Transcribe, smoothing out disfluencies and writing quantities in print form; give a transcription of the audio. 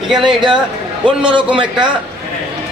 এখানে এটা অন্যরকম একটা।